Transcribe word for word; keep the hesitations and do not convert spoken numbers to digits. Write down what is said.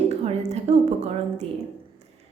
ঘরে থাকা উপকরণ দিয়ে।